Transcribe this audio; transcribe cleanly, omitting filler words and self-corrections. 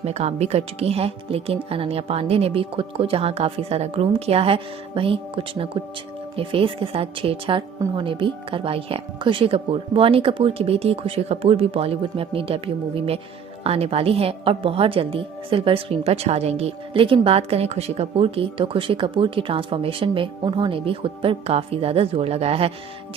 में काम भी कर चुकी हैं, लेकिन अनन्या पांडे ने भी खुद को जहां काफ़ी सारा ग्रूम किया है, वहीं कुछ न कुछ अपने फेस के साथ छेड़छाड़ उन्होंने भी करवाई है। खुशी कपूर। बॉनी कपूर की बेटी खुशी कपूर भी बॉलीवुड में अपनी डेब्यू मूवी में आने वाली हैं और बहुत जल्दी सिल्वर स्क्रीन पर छा जाएंगी। लेकिन बात करें खुशी कपूर की, तो खुशी कपूर की ट्रांसफॉर्मेशन में उन्होंने भी खुद पर काफी ज्यादा जोर लगाया है।